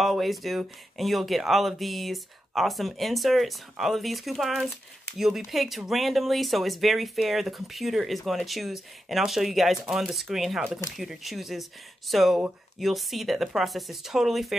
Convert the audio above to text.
Always do, and you'll get all of these awesome inserts, all of these coupons. You'll be picked randomly, so it's very fair. The computer is going to choose, and I'll show you guys on the screen how the computer chooses. So you'll see that the process is totally fair.